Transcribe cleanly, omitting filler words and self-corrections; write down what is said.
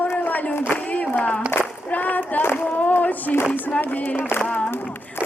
Любила, брата в очи письма берегла.